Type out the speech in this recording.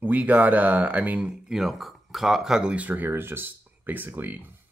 We got, I mean, you know, Cogolistro here is just basically